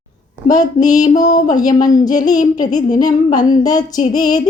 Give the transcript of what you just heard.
బధ్నీమో వయమంజలిం ప్రతిదినం బంధచ్చిదే.